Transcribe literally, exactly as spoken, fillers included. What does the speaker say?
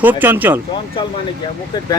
খুব চঞ্চল। চঞ্চল মানে কি, মুখের।